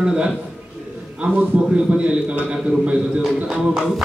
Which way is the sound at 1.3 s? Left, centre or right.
Right.